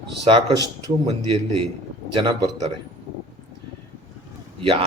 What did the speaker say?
ಸಾಕಷ್ಟು ಮಂದಿಯಲ್ಲಿ ಜನ ಬರ್ತಾರೆ.